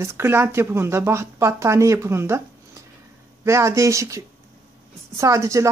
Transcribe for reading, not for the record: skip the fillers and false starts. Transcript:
Kırlent yapımında, battaniye yapımında veya değişik sadece.